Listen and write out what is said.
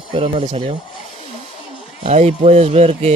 Pero no le salió. Ahí puedes ver que